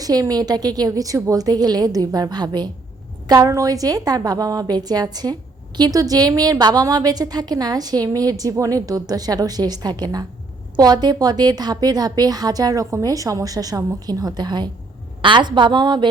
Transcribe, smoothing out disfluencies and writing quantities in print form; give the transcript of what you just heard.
সেই মেয়েটাকে কেউ কিছু বলতে গেলে দুইবার ভাবে, কারণ ওই যে তার বাবা মা বেঁচে আছে। কিন্তু যে মেয়ের বাবা মা বেঁচে থাকে না, সেই মেয়ের জীবনের দুর্দশারও শেষ থাকে না। পদে পদে ধাপে ধাপে হাজার রকমের সমস্যার সম্মুখীন হতে হয়। আজ বাবা মা।